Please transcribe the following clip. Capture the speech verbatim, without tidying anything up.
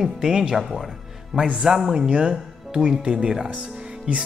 Entende agora, mas amanhã tu entenderás.